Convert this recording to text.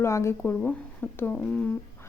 আগে করব। তো।